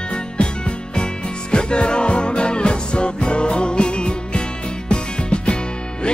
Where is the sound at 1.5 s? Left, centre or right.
Left.